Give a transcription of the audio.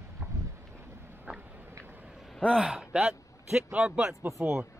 That kicked our butts before.